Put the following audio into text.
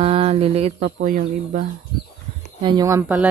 Liliit pa po yung iba. Yan yung ampalaya.